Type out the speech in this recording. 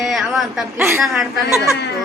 ಅವ ಅಂತ ಕೃಷ್ಣ ಹಾಡ್ತಾನೆ.